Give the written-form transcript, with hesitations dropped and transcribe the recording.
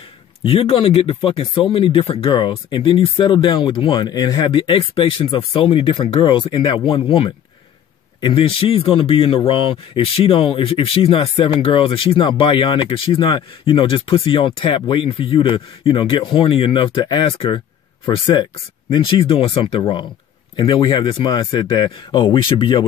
You're going to get to fucking so many different girls, and then you settle down with one and have the expectations of so many different girls in that one woman. And then she's going to be in the wrong if she don't, if she's not seven girls, if she's not bionic, if she's not, just pussy on tap waiting for you to, get horny enough to ask her for sex, then she's doing something wrong. And then we have this mindset that, oh, we should be able